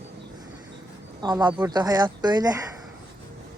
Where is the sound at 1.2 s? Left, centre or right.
Centre.